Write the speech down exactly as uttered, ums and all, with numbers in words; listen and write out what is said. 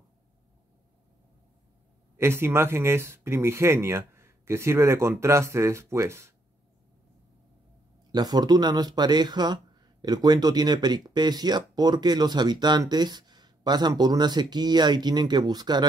Esta imagen es primigenia, que sirve de contraste después. La fortuna no es pareja, el cuento tiene peripecia porque los habitantes pasan por una sequía y tienen que buscar.